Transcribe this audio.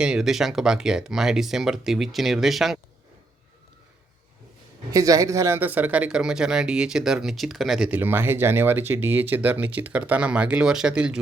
निर्देशांक बाकी आहेत. माहे डिसेंबर 23चे निर्देशांक हे जाहीर झाल्यानंतर सरकारी कर्मचाऱ्यांना डीएचे दर निश्चित करण्यात येतील. माहे जानेवारीचे डीएचे दर निश्चित करताना मागील वर्षातील.